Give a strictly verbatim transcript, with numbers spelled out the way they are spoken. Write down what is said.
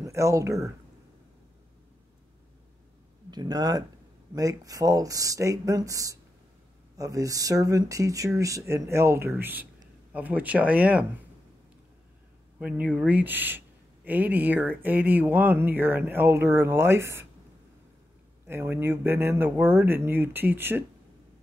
Elder. Do not make false statements of his servant teachers and elders, of which I am. When you reach eighty or eighty-one, you're an elder in life. And when you've been in the Word and you teach it,